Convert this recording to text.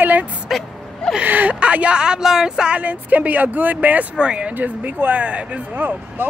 Silence. Y'all, I've learned silence can be a good best friend. Just be quiet. Just, oh,